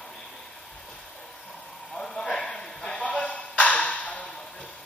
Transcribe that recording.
Okay, six spotless.